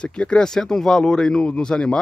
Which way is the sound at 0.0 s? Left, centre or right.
Centre.